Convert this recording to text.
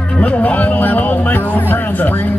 Little one-on-one makes the roundup.